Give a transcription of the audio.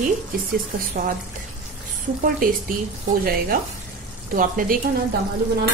जिससे इसका स्वाद सुपर टेस्टी हो जाएगा। तो आपने देखा ना, दम आलू बनाना।